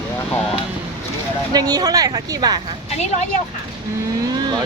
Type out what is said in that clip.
ห่อ อย่างนี้เท่าไหร่คะกี่บาทคะ อันนี้100เดียวค่ะ อืม